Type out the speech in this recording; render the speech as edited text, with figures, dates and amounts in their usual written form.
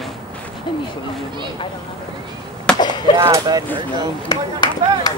Yeah, bud.